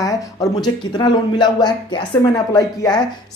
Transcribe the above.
है और मुझे कितना लोन मिला हुआ है, कैसे मैंने अप्लाई किया है।